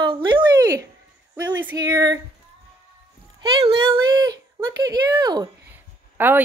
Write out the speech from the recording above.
Lily! Lily's here. Hey, Lily, look at you. Oh,